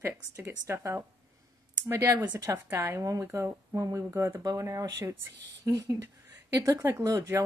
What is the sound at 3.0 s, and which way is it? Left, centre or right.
Speech, right.